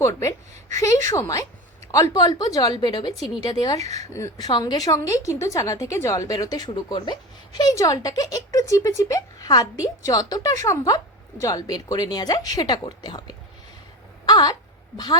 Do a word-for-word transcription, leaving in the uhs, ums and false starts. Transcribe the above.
করবেন সেই সময় অল্প অল্প জল বেরোবে। চিনিটা দেওয়ার সঙ্গে সঙ্গেই কিন্তু চানা থেকে জল বেরোতে শুরু করবে। সেই জলটাকে একটু চিপে চিপে হাত দিয়ে যতটা সম্ভব জল বের করে নেওয়া যায় সেটা করতে হবে। আর ভালো।